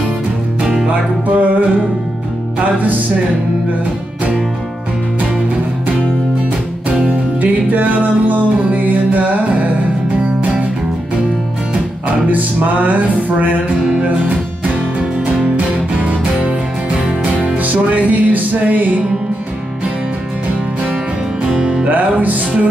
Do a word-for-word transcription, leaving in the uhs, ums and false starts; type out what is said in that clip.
Like a bird, I descend. Deep down I'm lonely and I, I miss my friend. So when I hear you saying that we stood.